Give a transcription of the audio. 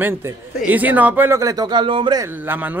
Sí, y si no, pues lo que le toca al hombre, la mano.